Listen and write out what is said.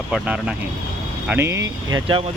पडणार नाही. आणि ह्याच्यामध्ये.